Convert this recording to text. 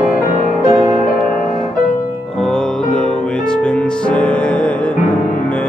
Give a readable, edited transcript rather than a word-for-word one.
Although it's been said.